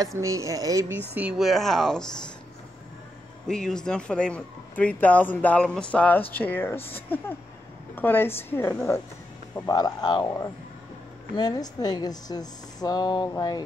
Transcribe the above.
That's me and ABC Warehouse. We use them for their $3,000 massage chairs. Corday's here, look, for about an hour. Man, this thing is just so like